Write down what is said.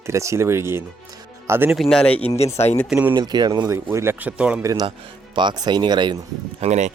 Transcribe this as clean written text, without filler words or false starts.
തിരശ്ശീല വീഴുകയായിരുന്നു. അതിനു പിന്നാലെ ഇന്ത്യൻ സൈന്യത്തിന് മുന്നിൽ കീഴടങ്ങുന്നത് 1 ലക്ഷത്തോളം വരുന്ന പാക് സൈനികരായിരുന്നു. അങ്ങനെ.